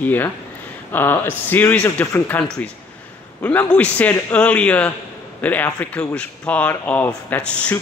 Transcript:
Here, a series of different countries. Remember we said earlier that Africa was part of that.